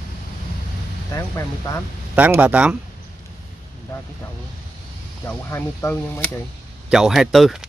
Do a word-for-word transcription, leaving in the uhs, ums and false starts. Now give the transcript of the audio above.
Tán ba mươi tám. Tán ba mươi tám. Ra cái chậu chậu hai mươi tư nha mấy chị. Chậu hai mươi tư.